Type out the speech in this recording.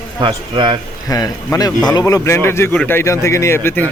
Fast truck. হ্যাঁ, মানে ভালো ভালো ব্র্যান্ডের যে ঘড়ি, টাইটান থেকে নিয়ে এভরিথিং।